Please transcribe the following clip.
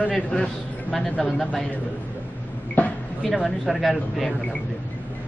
Red cross मान्यताभन्दा बाहिर गयो, किनभने सरकारको क्रियाकलापले।